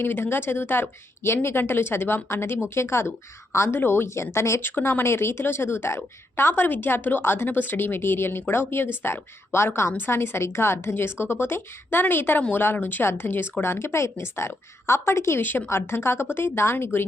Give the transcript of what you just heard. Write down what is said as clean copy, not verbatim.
విధంగా చదువుతారు. ఎన్ని గంటలు చదివాం అన్నది ముఖ్యం కాదు, అందులో ఎంత నేర్చుకున్నామనే రీతిలో చదువుతారు. టాపర్ విద్యార్థులు అదనపు స్టడీ మెటీరియల్ని కూడా ఉపయోగిస్తారు. వారు ఒక అంశాన్ని సరిగ్గా అర్థం చేసుకోకపోతే దానిని ఇతర మూలాల నుంచి అర్థం చేసుకోవడానికి ప్రయత్నిస్తారు. అప్పటికీ విషయం అర్థం కాకపోతే దానిని గురించి.